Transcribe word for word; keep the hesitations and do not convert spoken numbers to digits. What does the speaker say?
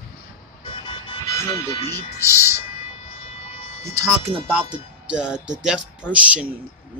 I don't believe this. You're talking about the, the, the deaf person.